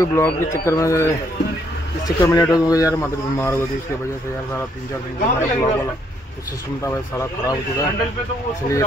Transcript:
Blog के चक्कर में, इस चक्कर में लेट हो गया यार, मदर बीमार हो गई थी, इसकी वजह से यार सारा 3-4 दिन का हमारा ब्लॉग वाला तो सिस्टम था भाई सारा ख़राब हो चुका है, इसलिए।